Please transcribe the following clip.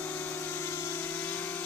(no speech)